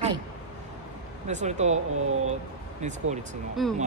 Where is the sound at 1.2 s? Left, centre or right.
Right.